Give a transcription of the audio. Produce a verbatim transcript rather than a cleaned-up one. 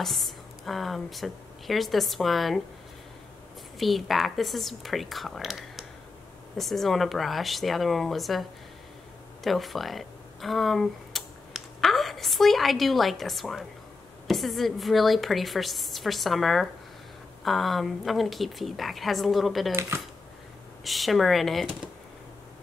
Um, so here's this one, Feedback. This is a pretty color. This is on a brush. The other one was a doe foot. Um, honestly, I do like this one. This is really pretty for, for summer. Um, I'm gonna keep Feedback. It has a little bit of shimmer in it.